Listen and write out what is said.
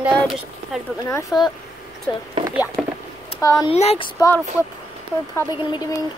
And I just had to put my knife up. So, yeah. Next bottle flip we're probably going to be doing.